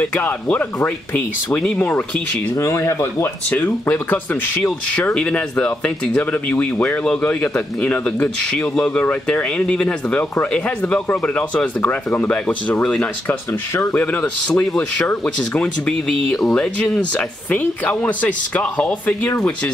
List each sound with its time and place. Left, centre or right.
0.0 s speech: left
2.5 s speech: left
3.4 s speech: left